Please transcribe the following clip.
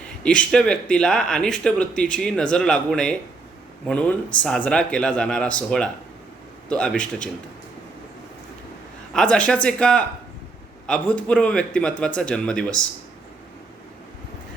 इष्ट व्यक्तीला अनिष्ट वृत्तीची नजर लागू नये म्हणून साजरा केला जाणारा सोहळा तो अभिष्टचिंतन. आज अशाच एका अभूतपूर्व व्यक्तिमत्वाचा जन्मदिवस.